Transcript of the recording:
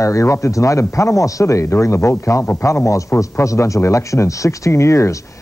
Erupted tonight in Panama City during the vote count for Panama's first presidential election in 16 years.